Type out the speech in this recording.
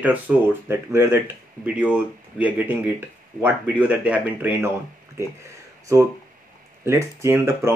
Source, that where that video we are getting it, what video that they have been trained on. Okay, so let's change the prompt.